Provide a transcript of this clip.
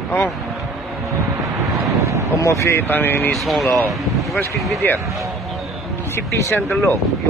Hein? Mafia italienne, ils sont là. Tu vois ce que je veux dire? C'est peace and love.